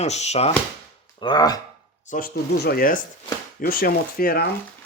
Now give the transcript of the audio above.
Cięższa. Ach, coś tu dużo jest. Już ją otwieram.